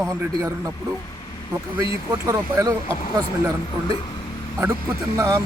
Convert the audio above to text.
రెడ్డి గారు ఉన్నప్పుడు 1000 కోట్ల రూపాయలు అప్పు కోసం వెళ్ళారనుకోండి, అడుక్కు తిన్న.